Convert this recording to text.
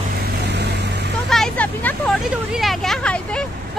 तो गाइस अभी ना थोड़ी दूरी रह गया हाईवे।